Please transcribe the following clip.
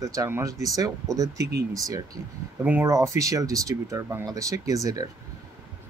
4 মাস দিছে, ওদের থেকেই নিছি আর কি। এবং ওরা অফিসিয়াল ডিস্ট্রিবিউটার বাংলাদেশে কেজেডের।